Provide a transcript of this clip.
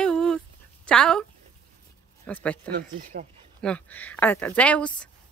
Zeus, ciao. Aspetta. Non si scappa. No, aspetta, Zeus.